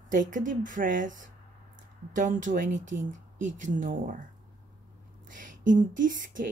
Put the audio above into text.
Take a deep breath, don't do anything, ignore. In this